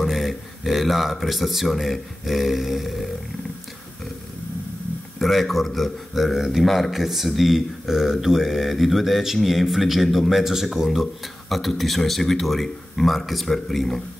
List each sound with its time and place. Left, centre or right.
0.0 s a man's voice: centre
5.2 s a man's voice: centre